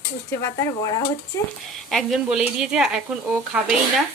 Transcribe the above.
উচ্ছে পাতার বড়া হচ্ছে, একজন বলেই দিয়েছে এখন ও খাবেই না।